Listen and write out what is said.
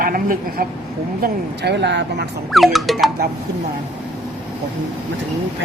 น้ำลึกนะครับ ผมต้องใช้เวลาประมาณ 2 ปีในการดำขึ้นมา ผมมาถึงแพ